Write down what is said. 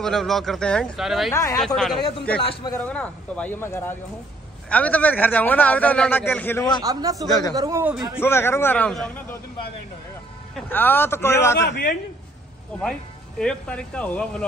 Vlog करते हैं। सारे भाई ना यहाँ थोड़ी करेंगे, तुम तो लास्ट में करोगे ना। तो भाई मैं घर आ गया हूँ। अभी तो मैं घर जाऊंगा ना, अभी तो लौंडा खेल खेलूंगा। अब ना सुबह करूंगा, वो भी सुबह करूंगा आराम से। 2 दिन बाद एंड होएगा। हाँ तो कोई बात नहीं। तो भाई 1 तारीख का होगा।